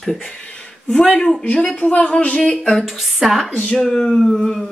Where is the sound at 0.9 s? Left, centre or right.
Left.